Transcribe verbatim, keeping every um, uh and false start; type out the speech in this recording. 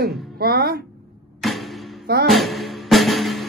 ขวา ซ้าย